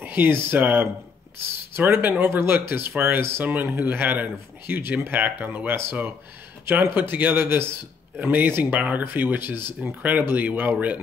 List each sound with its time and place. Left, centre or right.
0.0 s speech: right
8.6 s speech: centre